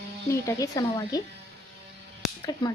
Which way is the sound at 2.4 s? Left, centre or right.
Centre.